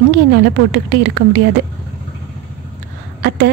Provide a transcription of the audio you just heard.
இங்கே என்னால் போட்டுக்கிட்டு இருக்க முடியாது. அத்தை.